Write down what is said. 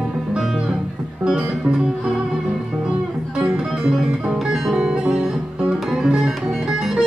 (no speech)